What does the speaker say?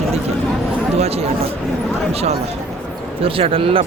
ചിന്തിക്കുക, ദുആ ചെയ്യട്ടോ ഇൻഷാ അല്ലാഹ്. തീർച്ചയായിട്ടും എല്ലാ.